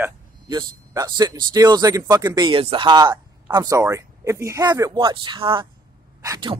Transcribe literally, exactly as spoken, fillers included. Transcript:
Just about sitting still as they can fucking be is the high. I'm sorry. If you haven't watched High, I don't.